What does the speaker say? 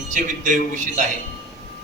विद्याविभूषित आहे.